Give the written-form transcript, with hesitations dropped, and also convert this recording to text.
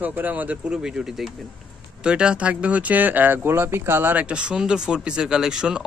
সহকারে আমাদের পুরো ভিডিওটি দেখবেন। তো এটা থাকবে হচ্ছে গোলাপি কালার একটা সুন্দর ফোর পিসের কালেকশন।